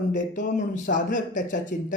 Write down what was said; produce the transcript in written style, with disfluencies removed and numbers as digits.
देतो. म्हणून साधक त्याच्या चिंतन.